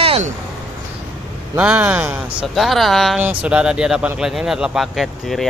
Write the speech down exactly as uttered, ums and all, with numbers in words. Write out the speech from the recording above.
Nah, sekarang sudah ada di hadapan kalian, ini adalah paket kiri.